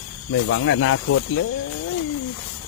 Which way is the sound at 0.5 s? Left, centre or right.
Left.